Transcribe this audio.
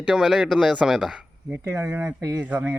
ഏറ്റവും വില കിട്ടുന്ന ഏത് സമയത്താണ്? ഏറ്റവും കളിക്കണ ഇപ്പോൾ ഈ സമയം.